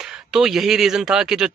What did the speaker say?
तो यही रीज़न था कि जो